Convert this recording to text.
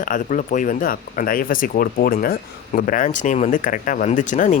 அதுக்குள்ளே போய் வந்து அந்த IFSC கோடு போடுங்க. உங்கள் பிரான்ச் நேம் வந்து கரெக்டாக வந்துச்சுன்னா நீங்கள்.